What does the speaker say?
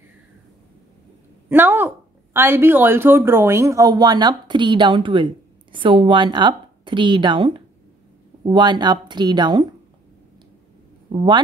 Now I'll be also drawing a 1 up 3 down twill. So 1 up 3 down, 1 up 3 down, 1.